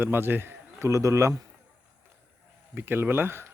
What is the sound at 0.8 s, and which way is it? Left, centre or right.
Speech, right.